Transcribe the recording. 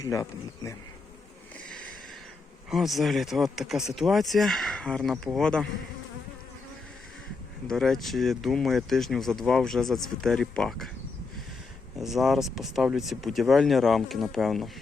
Над ним. От взагалі, от така ситуація, гарна погода. До речі, думаю, тижнів за два вже зацвіте ріпак. Зараз поставлю ці будівельні рамки, напевно.